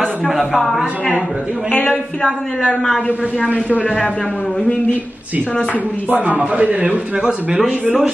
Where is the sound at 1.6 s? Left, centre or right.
Left.